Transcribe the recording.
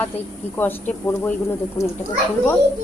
এই কী কষ্টে পরবো এইগুলো দেখুন, এটাকে খুলবো।